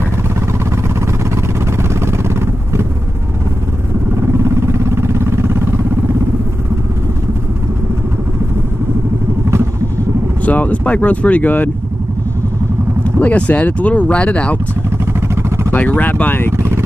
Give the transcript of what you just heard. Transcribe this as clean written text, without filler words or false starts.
So this bike runs pretty good. Like I said, it's a little ratted out, like a rat bike.